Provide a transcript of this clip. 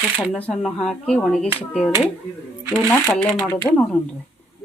ಸಣ್ಣ ಸಣ್ಣ ಹಾಕಿ ಒಣಗಿಸಿಟ್ಟೇವ್ರಿ. ಇವನ್ನ ಪಲ್ಯ ಮಾಡೋದು ನೋಡೋಣ ರೀ.